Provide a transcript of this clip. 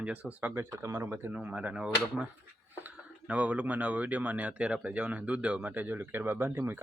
જશો. સ્વાગત છે તમારું બધાનું મારા નવા વ્લોગમાં, નવા વિડીયોમાં. અને અત્યારે આપણે જવાનું છે દૂધ દેવા માટે. જો કેરબા બાંધી મૂક્યા.